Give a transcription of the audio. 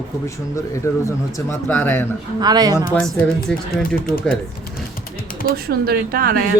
খুবই সুন্দর। এটার ওজন হচ্ছে মাত্র 2.5 আনা। 2.5 আনা। 1.76, 22 ক্যারেট। খুব সুন্দর এটা, 2.5।